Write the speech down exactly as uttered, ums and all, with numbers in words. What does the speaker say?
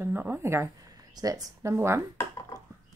Not long ago. So that's number one.